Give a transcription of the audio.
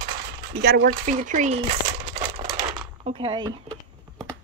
You got to work for your trees. Okay.